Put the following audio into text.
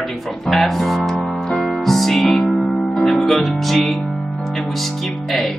Starting from F, C, then we go to G, and we skip A.